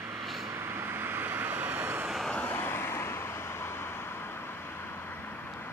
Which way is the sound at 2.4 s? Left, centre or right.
Left.